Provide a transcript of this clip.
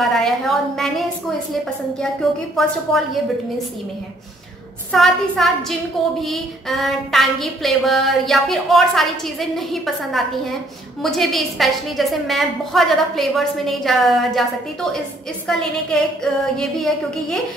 आया है और मैंने इसको इसलिए पसंद किया क्योंकि first of all ये विटामिन सी में है, साथ ही साथ जिनको भी टैंगी फ्लेवर या फिर और सारी चीज़ें नहीं पसंद आती हैं, मुझे भी स्पेशली जैसे मैं बहुत ज़्यादा फ्लेवर्स में नहीं जा सकती, तो इसका लेने के एक ये भी है क्योंकि ये